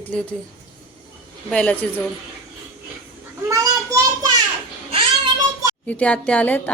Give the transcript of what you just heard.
घेतली होती बैलाची जोड. इथे आत्या आलेत.